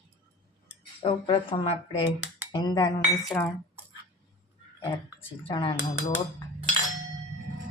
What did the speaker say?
સૌ પ્રથમ આપણે મેંદાનું મિશ્રણ, ત્યાર પછી ચણાનો લોટ.